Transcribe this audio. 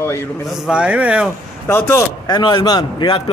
Aí, iluminando. Vai mesmo. Dalton, é nóis, mano. Obrigado pela